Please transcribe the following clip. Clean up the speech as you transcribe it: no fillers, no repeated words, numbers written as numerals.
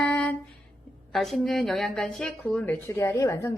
맛있는 영양간식 구운 메추리알이 완성됩니다.